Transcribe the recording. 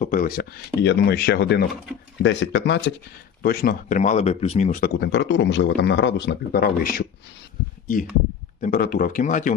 Топилися. І я думаю, ще годинок 10-15 точно тримали би плюс-мінус таку температуру, можливо, там на градус, на півтора вищу. І температура в кімнаті.